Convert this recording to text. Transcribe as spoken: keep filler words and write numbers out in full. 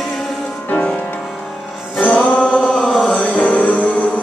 For you.